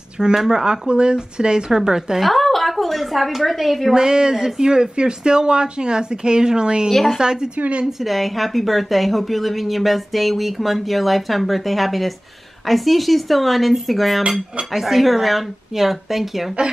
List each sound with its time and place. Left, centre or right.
0.2 s speech: centre
2.1 s a woman's voice: centre
3.9 s speech: centre
7.5 s speech: right
7.8 s a woman's voice: centre